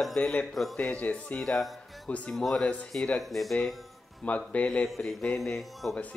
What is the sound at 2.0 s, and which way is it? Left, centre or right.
Speech, centre.